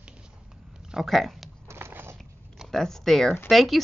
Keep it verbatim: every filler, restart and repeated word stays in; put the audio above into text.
Okay, that's there. Thank you.